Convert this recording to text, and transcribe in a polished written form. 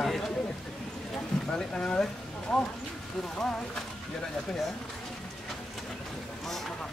Balik tangan balik. Oh, di rumah. Biar tidak jatuh ya.